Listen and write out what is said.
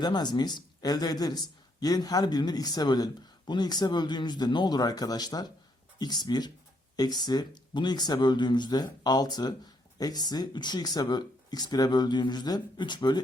Edemez miyiz? Elde ederiz. Gelin her birini x'e bölelim. Bunu x'e böldüğümüzde ne olur arkadaşlar? X1 eksi bunu x'e böldüğümüzde 6 eksi 3'ü x1'e böldüğümüzde 3 bölü.